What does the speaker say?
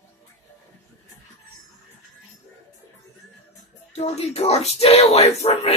Donkey Kong, stay away from me!